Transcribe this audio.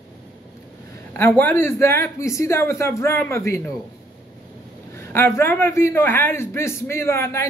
And what is that? We see that with Avraham Avinu. Avraham Avinu had his bris milah on 9